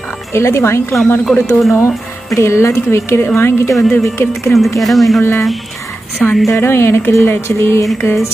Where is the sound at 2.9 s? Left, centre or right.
Left.